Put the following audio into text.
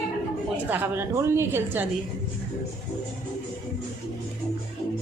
বলছে দেখাবে না, ঢোল নিয়ে খেলছে আদি।